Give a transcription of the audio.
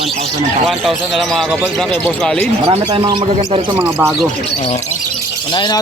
1,000 ang 1,000 na lang mga kapatid kay Boss Khalid. Marami tayong mga magaganda rito, mga bago. Oo. Unahin.